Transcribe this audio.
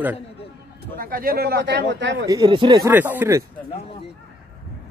Sirrees, sirrees, sirrees.